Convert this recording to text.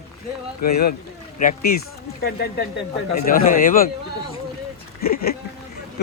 हे बघ, प्रॅक्टिस हे बघ.